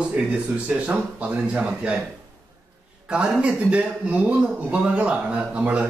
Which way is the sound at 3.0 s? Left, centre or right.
Centre.